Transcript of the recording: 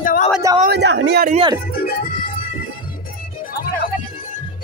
வா மச்சான், வா மச்சான், நீ ஆடு, நீ ஆடு.